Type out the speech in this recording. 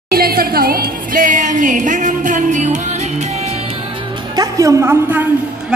Lên sân khấu. Đề nghị ban âm thanh cắt dùm âm thanh.